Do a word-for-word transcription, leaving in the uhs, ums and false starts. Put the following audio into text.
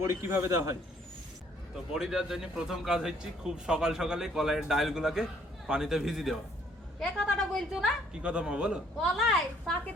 বড়ি কিভাবে দেওয়া হয়? তো বড়ি দেওয়ার জন্য প্রথম কাজ হচ্ছে খুব সকাল সকালে কলাইয়ের ডালগুলোকে পানিতে ভিজিয়ে দেওয়া। এ কথাটা বলছো না? কি কথা মা বলো? কলাই পাকে।